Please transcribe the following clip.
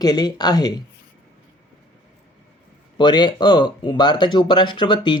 केले आहे? पर्याय अ, भारताचे उपराष्ट्रपती.